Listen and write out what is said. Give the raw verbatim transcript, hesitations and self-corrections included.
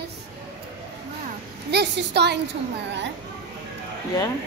Wow. This is starting tomorrow. Yeah.